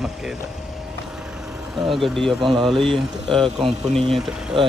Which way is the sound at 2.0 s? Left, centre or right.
Centre.